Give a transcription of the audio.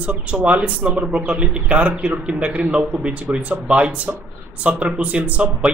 44 number ब्रोकरले 11 crore किन्दाखेरि 9को बेचेको रहेछ, बाई छ, 17को सेल छ।